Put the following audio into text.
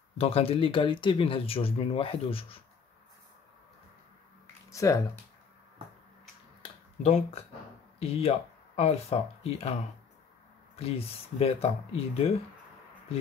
Donc غندير l'égalité بين هاد الجوج، بين واحد و جوج، ساهلة. Donc هي alpha I 1 plus bêta I 2.